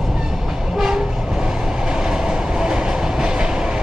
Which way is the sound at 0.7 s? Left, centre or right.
Centre.